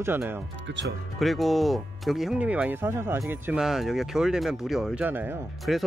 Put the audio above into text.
잖아요. 그쵸. 그리고 여기 형님이 많이 사셔서 아시겠지만 여기가 겨울 되면 물이 얼잖아요. 그래서.